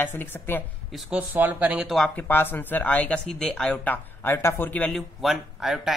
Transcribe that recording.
ऐसे लिख सकते हैं। इसको सॉल्व करेंगे तो आपके पास आंसर आएगा सीधे आयोटा, आयोटा 4 की वैल्यू 1, आयोटा।